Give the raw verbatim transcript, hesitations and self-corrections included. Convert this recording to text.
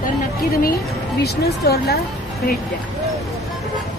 तर नक्की तुम्ही विष्णू स्टोअरला भेट द्या.